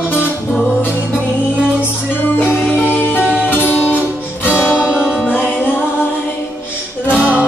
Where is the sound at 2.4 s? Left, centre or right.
Left.